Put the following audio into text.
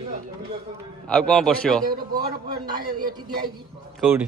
ଆଉ କ'ଣ ପଶିବ? କୋଉଠି?